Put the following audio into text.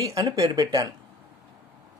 అని పేరు పెట్టాను.